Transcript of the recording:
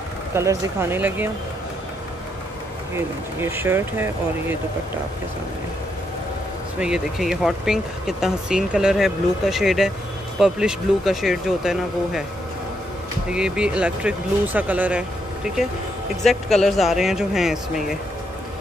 Colours दिखाने लगी हूँ। ये लीजिए, ये शर्ट है और ये दुपट्टा आपके सामने। इसमें ये देखें, ये हॉट पिंक कितना हसीन कलर है, ब्लू का शेड है, पर्पलिश ब्लू का शेड जो होता है ना वो है। ये भी इलेक्ट्रिक ब्लू सा कलर है, ठीक है। एग्जैक्ट कलर्स आ रहे हैं जो हैं इसमें ये।